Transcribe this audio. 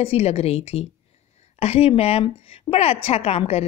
जैसी लग रही थी। अरे मैम, बड़ा अच्छा काम कर।